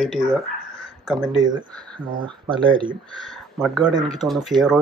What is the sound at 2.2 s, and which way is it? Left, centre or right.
Speech, centre.